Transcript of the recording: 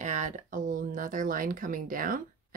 Add another line coming down.